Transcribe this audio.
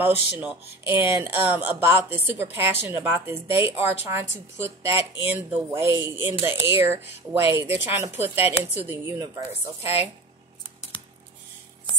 Emotional and about this, super passionate about this. They are trying to put that in the way, in the air way. They're trying to put that into the universe, okay?